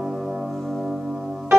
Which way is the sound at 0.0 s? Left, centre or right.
Centre.